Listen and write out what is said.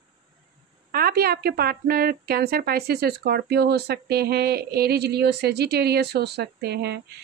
आप या आपके पार्टनर कैंसर, पाइसिस, स्कॉर्पियो हो सकते हैं, एरीज, लियो, सेजिटेरियस हो सकते हैं।